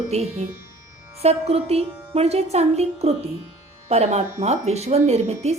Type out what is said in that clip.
ही सत्कृती म्हणजे चांगली कृती. परमात्मा विश्वनिर्मिती.